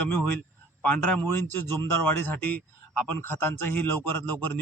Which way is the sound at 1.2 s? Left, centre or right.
Left.